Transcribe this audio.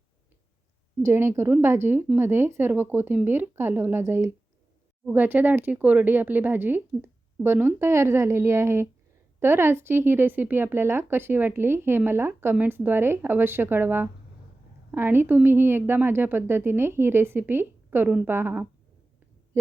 जेणेकरून भाजीमध्ये सर्व कोथिंबीर कालवला जाईल. मुगाच्या डाळची कोरडी आपली भाजी बनून तयार झालेली आहे. तर आजची ही रेसिपी आपल्याला कशी वाटली हे मला कमेंट्सद्वारे अवश्य कळवा आणि तुम्हीही एकदा माझ्या पद्धतीने ही रेसिपी करून पहा.